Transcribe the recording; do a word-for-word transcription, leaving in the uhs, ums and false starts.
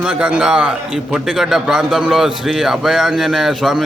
ఈ పొట్టిగడ్డ ప్రాంతంలో శ్రీ అభయాంజనేయ స్వామి.